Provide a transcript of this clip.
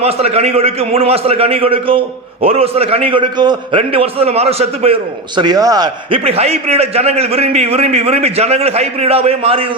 மாசத்துல கனி கொடுக்கும், 3 மாசத்துல கனி கொடுக்கும், ஒரு வருஷத்துல கனி கொடுக்கும், 2 வருஷத்துல மரம் செத்து போயிடும். சரியா? இப்படி ஹைபிரிட ஜனங்கள் விரும்பி விரும்பி விரும்பி ஜனங்கள் ஹைபிரிடாவே மாறி.